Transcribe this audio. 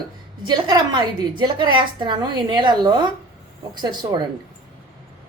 జీలకర్ర అమ్మ, ఇది జీలకర్ర వేస్తున్నాను ఈ నీళ్ళల్లో, ఒకసారి చూడండి.